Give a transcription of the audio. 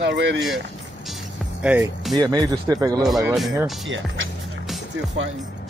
Not ready yet. Hey, yeah, maybe just step back a little, like right in here. Yeah. Still fighting.